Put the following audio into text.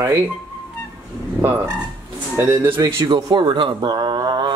Right? Huh. And then this makes you go forward, huh?